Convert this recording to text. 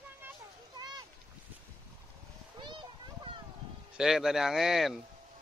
Sik, tadi angin.